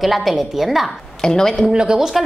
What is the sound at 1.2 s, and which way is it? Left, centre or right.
Speech, centre.